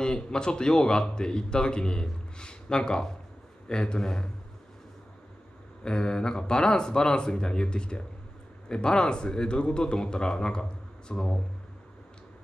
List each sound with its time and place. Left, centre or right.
0.0 s a man's voice: left
5.9 s a man's voice: centre